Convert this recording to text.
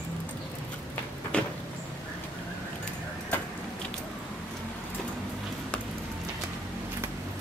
(no speech)